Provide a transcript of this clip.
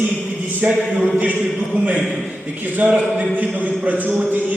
50 юридичних документів, які зараз необхідно відпрацьовувати. І